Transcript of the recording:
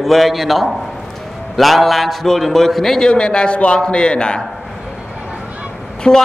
វែងឯណោះ ឡើងឡានឈ្នួលជាមួយគ្នា យើងមានដែលស្គាល់គ្នាឯណា? ភ្លា។